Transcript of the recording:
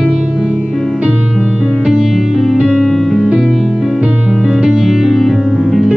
(no speech)